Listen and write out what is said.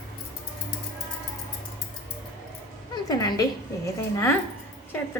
అంతేనండి, ఏదైనా చేత్తో.